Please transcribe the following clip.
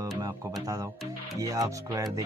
मैं आपको बता दूँ, ये आप स्क्वायर देख।